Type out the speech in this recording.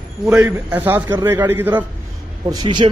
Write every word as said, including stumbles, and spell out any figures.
पूरा ही एहसास कर रहे हैं गाड़ी की तरफ। और शीशे।